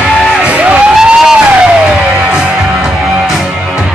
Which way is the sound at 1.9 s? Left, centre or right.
Centre.